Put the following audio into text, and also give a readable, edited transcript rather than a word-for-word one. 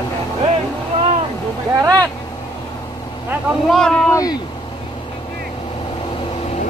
Geret. Kayak kulon kuwi.